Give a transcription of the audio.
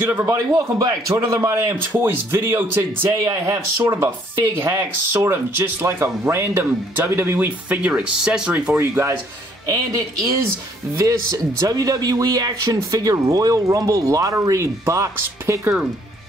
Good everybody, welcome back to another My Damn Toys video. Today I have sort of a fig hack, sort of just like a random WWE figure accessory for you guys, and it is this WWE action figure Royal Rumble Lottery box picker.